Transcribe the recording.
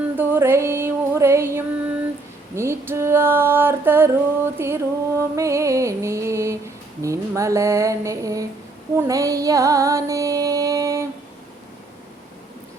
துறை உறையும் நீற்று ஆர்தரு திருமேனி நின்மலனே உனையானே.